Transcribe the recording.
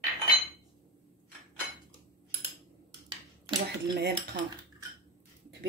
واحد المعلقة.